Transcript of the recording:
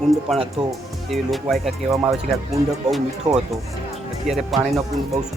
કુંડ પણ હતો. તેવી લોકવાયકા કહેવામાં આવે છે કે આ કુંડ બહુ મીઠો હતો. અત્યારે પાણીનો કુંડ બહુ.